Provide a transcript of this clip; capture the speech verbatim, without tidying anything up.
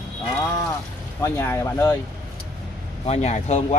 Đó, hoa nhài bạn ơi, hoa nhài thơm quá.